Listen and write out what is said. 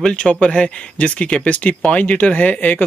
Chopper है जिसकी capacity 5 litre है, एक।